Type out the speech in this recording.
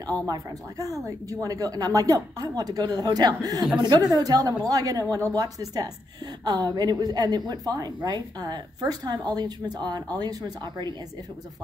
All my friends were like, oh, like, do you want to go? And I'm like, no, I want to go to the hotel. I'm going to go to the hotel and I'm going to log in and I want to watch this test. And it went fine, right? First time, all the instruments on, all the instruments operating as if it was a flight.